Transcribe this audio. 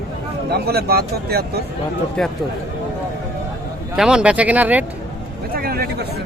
দাম বলে 72 73। 72 73। কেমন বেচা কেনার রেট? বেচা কেন রেডি করছে।